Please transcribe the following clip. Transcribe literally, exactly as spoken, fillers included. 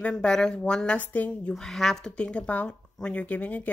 Even better, one last thing you have to think about when you're giving a gift.